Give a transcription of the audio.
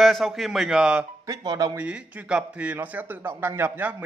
Sau khi mình kích vào đồng ý truy cập thì nó sẽ tự động đăng nhập nhé.